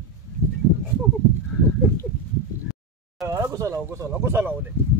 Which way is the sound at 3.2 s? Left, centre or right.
Right.